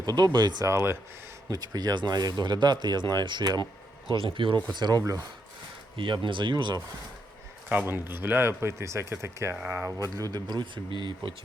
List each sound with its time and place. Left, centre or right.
0.0 s speech: right
0.6 s speech: right
1.5 s speech: right
4.4 s speech: right
4.7 s speech: right
6.0 s speech: right
7.7 s speech: right
9.6 s speech: right
10.3 s speech: right